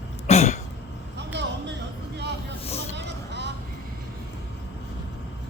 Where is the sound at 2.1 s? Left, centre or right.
Right.